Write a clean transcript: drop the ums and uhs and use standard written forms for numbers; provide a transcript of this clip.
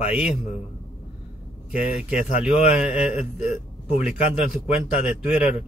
País, que salió publicando en su cuenta de Twitter.